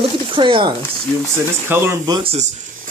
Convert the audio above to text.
Look at the crayons. You know what I'm saying? It's coloring books. It's